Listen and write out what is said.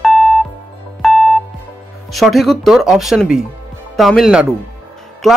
সঠিক উত্তর option B, Tamil Nadu.